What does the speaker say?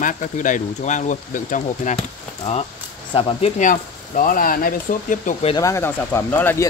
Mác các thứ đầy đủ cho các bác luôn, đựng trong hộp như này. Đó. Sản phẩm tiếp theo đó là nay bên shop tiếp tục về cho bác cái dòng sản phẩm đó là điện.